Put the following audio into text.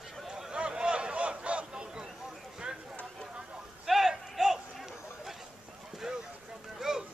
Set, go!